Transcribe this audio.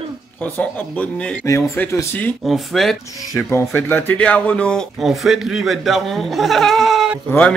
300 abonnés. Et on fête aussi, on fête, je sais pas, on fête la télé à Renaud. On fête, lui, il va être daron. Ouais,